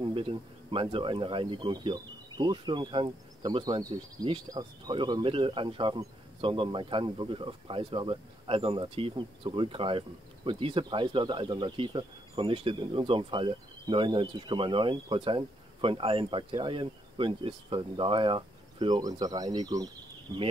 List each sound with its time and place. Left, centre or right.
0.0 s speech: right